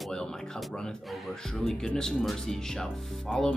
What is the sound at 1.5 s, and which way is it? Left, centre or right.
Speech, centre.